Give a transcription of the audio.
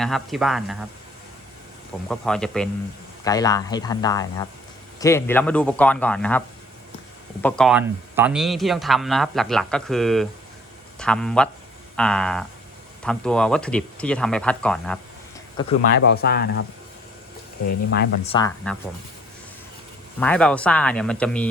นะครับที่บ้านนะครับ ผมก็พอจะเป็น guideline ให้ท่านได้นะครับโอเคเดี๋ยวเรามาดูอุปกรณ์ก่อนนะครับ อุปกรณ์ตอนนี้ที่ต้องทำนะครับ หลักๆก็คือ ทำตัววัตถุดิบที่จะทำใบพัดก่อนนะครับ ก็คือไม้เบลซ่านะครับ โอเคนี่ไม้บอนซ่านะครับผม ไม้เบลซ่าเนี่ยมันจะมี